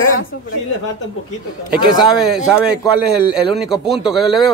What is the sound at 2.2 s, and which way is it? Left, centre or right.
A man's voice, centre.